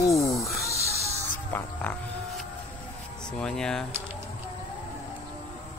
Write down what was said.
Patah semuanya.